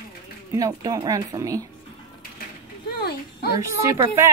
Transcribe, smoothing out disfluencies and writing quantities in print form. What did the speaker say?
Nope, don't run from me. They're super fast.